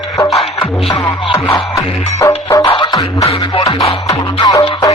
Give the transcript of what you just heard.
Take a chance with me. I say, anybody wanna dance with me?